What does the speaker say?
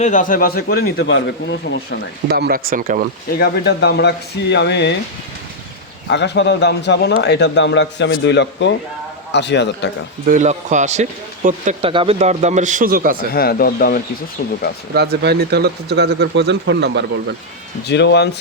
যাচাই বাছাই করে নিতে পারবে, কোনো সমস্যা নাই। দাম রাখছেন কেমন? এই গাভীটার দাম রাখছি আমি, আকাশ পাতাল দাম চাবো না, এটার দাম রাখছি আমি 2,80,000 টাকা। 2,80,000। প্রত্যেকটা গাভী দরদামের সুযোগ আছে। হ্যাঁ, দরদামের কিছু সুযোগ আছে। রাজীব ভাই নিতে হলে তো যোগাযোগের প্রয়োজন, ফোন নাম্বার বলবেন। 01।